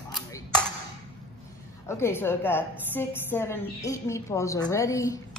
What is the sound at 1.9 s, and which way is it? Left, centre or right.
A woman's voice, centre.